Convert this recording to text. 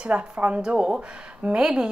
To that front door, maybe.